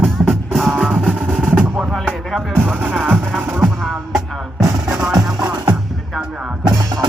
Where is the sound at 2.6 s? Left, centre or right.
Right.